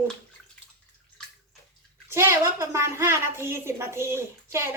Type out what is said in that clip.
แช่ไว้ประมาณ5 นาที10 นาที แช่